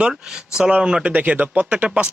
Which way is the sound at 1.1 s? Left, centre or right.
Right.